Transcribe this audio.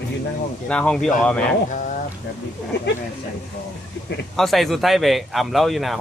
ยืนหน้าห้อง หน้าห้องพี่อ๋อไหม ครับแบบนี้คือพระแม่ใส่ทอง เอาใส่สุดท้ายไปอ่ำเล่าอยู่หน้า